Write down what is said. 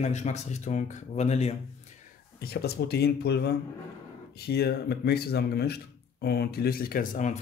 In der Geschmacksrichtung Vanille. Ich habe das Proteinpulver hier mit Milch zusammengemischt und die Löslichkeit ist einwandfrei.